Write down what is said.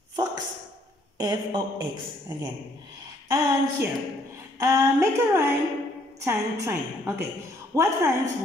Fox, F-O-X again. And here, make a rhyme, time train. Okay, what rhymes?